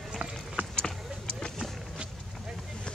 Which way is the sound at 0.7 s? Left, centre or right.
Left.